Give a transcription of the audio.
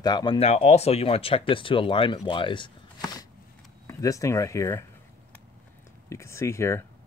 That one. Now also you want to check this to alignment wise. This thing right here, you can see here.